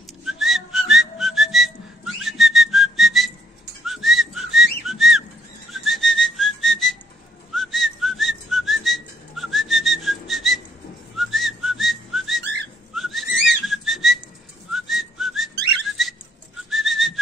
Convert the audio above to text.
(no speech)